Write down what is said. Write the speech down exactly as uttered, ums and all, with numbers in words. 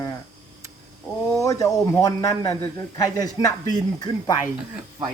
โอ้ยจะโอมฮอนนั่นน่ะจะใครจะชนะปีนขึ้นไป ไฟ